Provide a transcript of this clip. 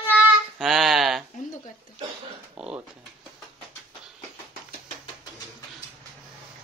হ্যাঁ। অন্ধকার তো। ও।